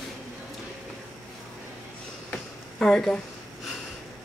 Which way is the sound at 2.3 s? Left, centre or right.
Centre.